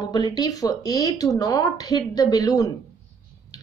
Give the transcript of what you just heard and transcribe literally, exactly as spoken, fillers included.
Probability for A to not hit the balloon.